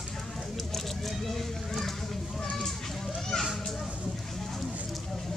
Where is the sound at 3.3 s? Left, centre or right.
Centre.